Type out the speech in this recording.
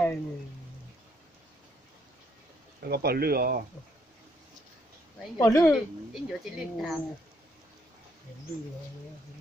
Koj pom lwj os. Pom lwj.